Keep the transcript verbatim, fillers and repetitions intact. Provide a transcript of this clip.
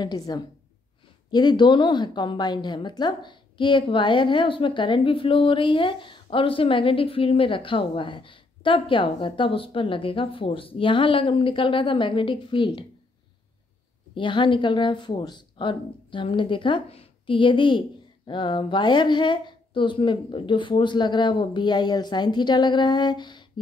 Magnetism. यदि दोनों combined है, मतलब कि एक वायर है, उसमें करंट भी फ्लो हो रही है और उसे मैग्नेटिक फील्ड में रखा हुआ है, तब क्या होगा? तब उस पर लगेगा फोर्स। यहाँ लग निकल रहा था मैग्नेटिक फील्ड, यहाँ निकल रहा है फोर्स। और हमने देखा कि यदि वायर है तो उसमें जो फोर्स लग रहा है वो B I L sine theta लग रहा है।